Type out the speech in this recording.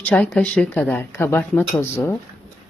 Çay kaşığı kadar kabartma tozu.